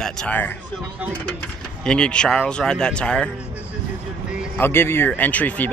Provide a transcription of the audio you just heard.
That tire. You think you Charles ride that tire? I'll give you your entry fee.